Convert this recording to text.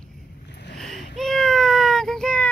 Yeah, good girl.